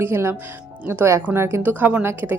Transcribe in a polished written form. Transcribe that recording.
খেলাম, তো এখন আর কিন্তু খাবো না, খেতে।